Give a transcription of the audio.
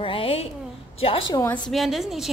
Right? Yeah. Joshua wants to be on Disney Channel.